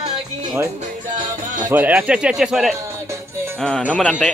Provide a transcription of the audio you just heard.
Oi. Suai dek. Cek cek cek suai dek. Ah, nama nanti.